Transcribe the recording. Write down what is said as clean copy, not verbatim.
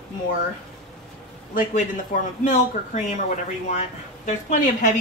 more liquid in the form of milk or cream or whatever you want. There's plenty of heavy